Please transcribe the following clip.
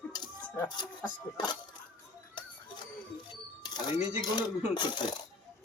খালি নিজে গুনুর গুনুর করছে।